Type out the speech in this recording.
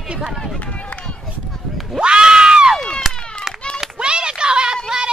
You got it. Wow! Way to go, Athletics!